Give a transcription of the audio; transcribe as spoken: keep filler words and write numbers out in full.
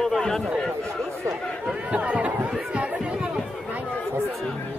Fast zehn.